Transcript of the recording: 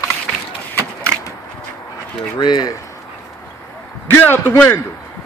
The red. Get out the window.